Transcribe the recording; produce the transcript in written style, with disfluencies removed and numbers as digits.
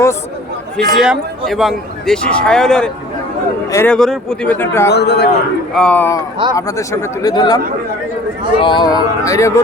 Friesian এবং দেশি সায়লের এরে গরুর প্রতিবেদনটা আপনাদের সামনে তুলে ধরলাম। এরে গরু।